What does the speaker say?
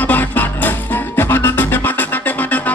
Bad man. Them a.